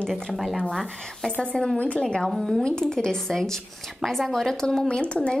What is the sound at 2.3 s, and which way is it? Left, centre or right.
A woman's voice, centre.